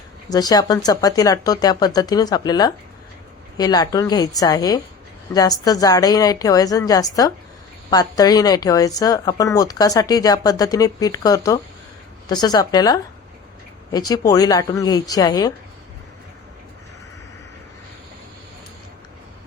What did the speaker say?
जसे आपण चपाती लाटतो त्या पद्धतीनेच आपल्याला हे लाटून घ्यायचं आहे. जास्त जाडही नाही ठेवायचं आणि जास्त पातळही नाही ठेवायचं. आपण मोदकासाठी ज्या पद्धतीने पीठ करतो तसंच आपल्याला याची पोळी लाटून घ्यायची आहे.